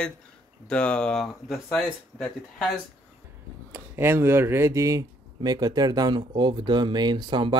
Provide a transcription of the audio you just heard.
The size that it has, and we already make a teardown of the main soundbar.